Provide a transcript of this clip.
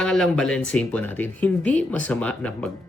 Lang balansehin po natin, hindi masama na